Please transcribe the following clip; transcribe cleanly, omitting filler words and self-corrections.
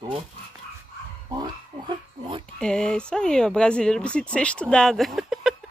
É isso aí, ó. O brasileiro precisa de ser estudado.